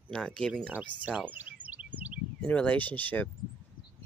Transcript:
Not giving of self. In a relationship,